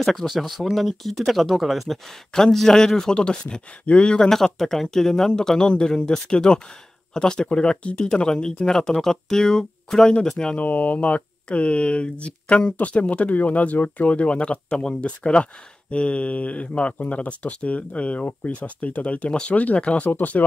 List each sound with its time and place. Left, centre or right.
0.0 s speech: centre
4.3 s speech: centre
10.5 s speech: left